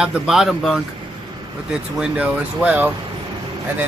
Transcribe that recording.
Have the bottom bunk with its window as well. And then